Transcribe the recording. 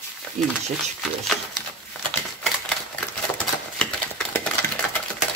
İyice çıkıyor.